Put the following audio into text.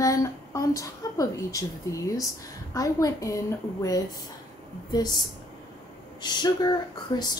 Then on top of each of these, I went in with this Sugar Crystal.